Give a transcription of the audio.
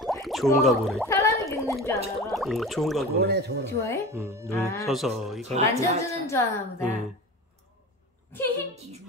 좋은가 보네. 사람이 긁는 줄 알아. 응, 좋은가 보네. 좋아해, 좋아. 좋아해? 응, 눈 아. 서서히 감고. 만져주는 줄 아나 보다. 응.